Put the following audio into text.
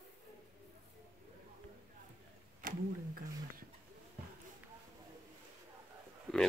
Boerenkamer.